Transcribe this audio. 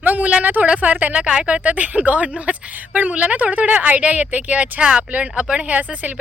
मग मुलांना थोडंफार, त्यांना काय कळतं ते गॉड नोज, पण मुलांना थोडं थोडं आयडिया येते की अच्छा, आपण हे असं सेलिब्रेट.